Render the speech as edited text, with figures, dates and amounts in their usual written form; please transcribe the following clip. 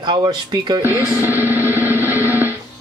Our speaker is.